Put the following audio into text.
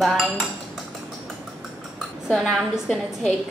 So now I'm just gonna take